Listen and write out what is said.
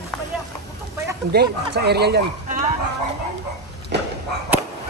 Hindi, sa area yan.